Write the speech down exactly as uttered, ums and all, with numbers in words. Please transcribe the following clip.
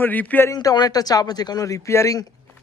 রিপেয়ারিংটা অনেকটা চাপ আছে, কারণ রিপেয়ারিং।